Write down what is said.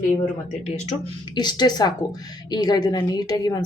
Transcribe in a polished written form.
Flavour ಮತ್ತು taste ಇಷ್ಟೇ ಸಾಕು. ಈಗ ಇದನ್ನು ನೀಟಾಗಿ ಒಂದು.